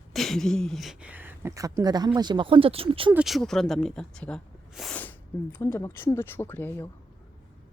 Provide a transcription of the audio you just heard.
띠리리. 가끔가다 한 번씩 막 혼자 춤도 추고 그런답니다. 제가 혼자 막 춤도 추고 그래요.